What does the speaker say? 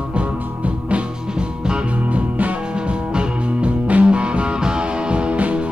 (no speech)